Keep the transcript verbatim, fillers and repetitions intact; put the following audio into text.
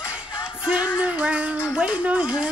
Sitting around waiting on him.